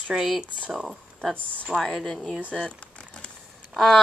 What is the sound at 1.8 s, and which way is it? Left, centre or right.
Speech, centre.